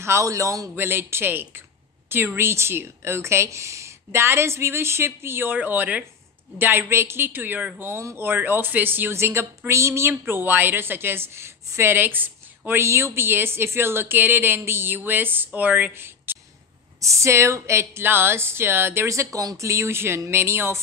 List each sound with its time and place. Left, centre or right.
0.0 s speech: right
0.7 s a woman's voice: right
12.8 s a woman's voice: right
17.0 s a woman's voice: right